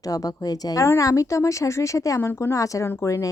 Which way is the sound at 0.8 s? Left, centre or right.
Left.